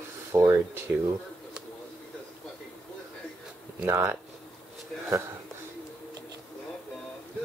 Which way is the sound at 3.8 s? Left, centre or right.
Right.